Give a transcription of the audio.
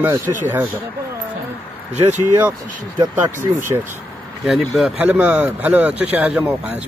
ما حتى شي حاجة. جات هي شدات الطاكسي ومشات، يعني بحال حتى شي حاجة ما وقعات.